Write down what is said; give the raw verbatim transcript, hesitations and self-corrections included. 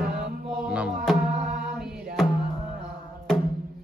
Nam.